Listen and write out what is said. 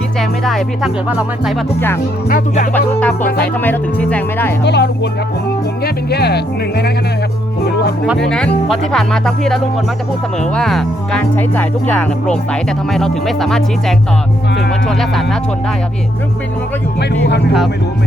ชี้แจงไม่ได้พี่ถ้าเกิดว่าเรามั่นใจว่าทุกอย่าง ทุกอย่าง ทุกอย่างตามโปร่งใสทำไมเราถึงชี้แจงไม่ได้ครับ ก็รอลุงพลครับผมแค่เป็นแค่หนึ่งในนั้นแค่นั้นครับผมไม่รู้ครับ เพราะที่ผ่านมาทั้งพี่และลุงพลมักจะพูดเสมอว่าการใช้จ่ายทุกอย่างเนี่ยโปร่งใสแต่ทำไมเราถึงไม่สามารถชี้แจงต่อสื่อมวลชนและสาธารณชนได้ครับพี่ เครื่องบินมันก็อยู่ ไม่รู้ครับ ครับ ไม่รู้